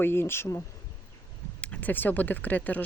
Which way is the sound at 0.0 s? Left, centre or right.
Left.